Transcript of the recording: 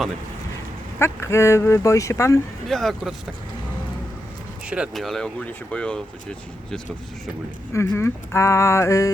Tak? Boi się pan? Ja akurat tak średnio, ale ogólnie się boję o dzieci, dziecko szczególnie. Mhm. A